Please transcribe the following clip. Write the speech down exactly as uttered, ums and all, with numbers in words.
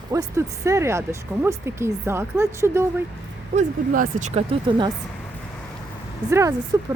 Ось тут все рядышком. Ось такий заклад чудовий. Ось, будь ласочка, тут у нас зразу.